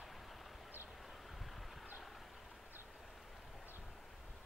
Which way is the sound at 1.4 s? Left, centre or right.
Centre.